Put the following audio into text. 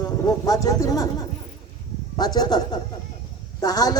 हो, 5 येतील ना? 5 येतात. 10.